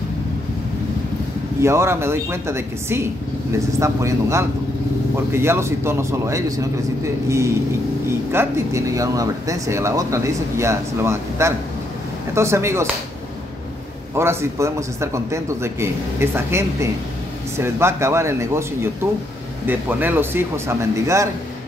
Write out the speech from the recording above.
Y ahora me doy cuenta de que sí, les están poniendo un alto, porque ya lo citó no solo a ellos, sino que les citó, y Katy tiene ya una advertencia, y a la otra le dice que ya se lo van a quitar. Entonces, amigos, ahora sí podemos estar contentos de que esa gente se les va a acabar el negocio en YouTube de poner los hijos a mendigar.